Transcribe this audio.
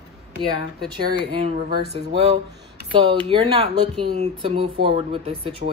Yeah, the Chariot in reverse as well. So you're not looking to move forward with this situation.